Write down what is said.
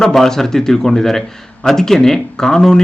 ಭಾಳ ಸರ್ತಿ ತಿಳ್ಕೊಂಡಿದ್ದಾರೆ. ಅದಕ್ಕೇನೆ ಕಾನೂನಿನ.